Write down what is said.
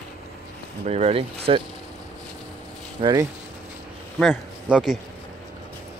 Everybody ready? Sit. Ready? Come here, Loki.